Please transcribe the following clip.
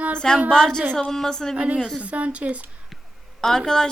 Sen Barça savunmasını bilmiyorsun. Alexis Sanchez. Arkadaşlar.